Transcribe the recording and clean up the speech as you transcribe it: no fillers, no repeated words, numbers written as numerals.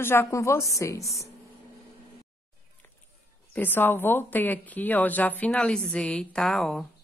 Já com vocês. Pessoal, voltei aqui, ó, já finalizei, tá, ó.